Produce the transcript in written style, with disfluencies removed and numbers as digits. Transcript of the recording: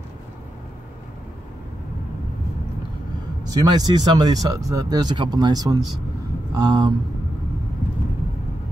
So you might see some of these. There's a couple nice ones.